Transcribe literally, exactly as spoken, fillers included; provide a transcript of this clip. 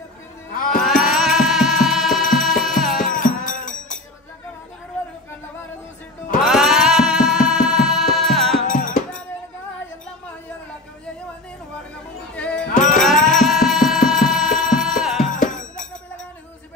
చెప్పింది. కళ్ళవారు చూసిండు. ఎల్లమ్మ ఎల్లమ్మ చేయమని నేను అడగ ముందుకే. పిల్లగాని చూసి.